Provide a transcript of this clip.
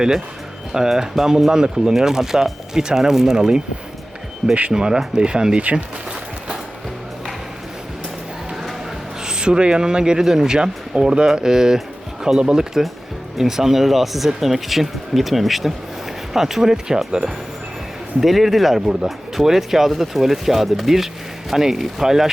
Ben bundan da kullanıyorum. Hatta bir tane bundan alayım. 5 numara beyefendi için. Su reyonuna geri döneceğim. Orada kalabalıktı. İnsanları rahatsız etmemek için gitmemiştim. Ha, tuvalet kağıtları. Delirdiler burada. Tuvalet kağıdı da tuvalet kağıdı. Bir hani paylaş.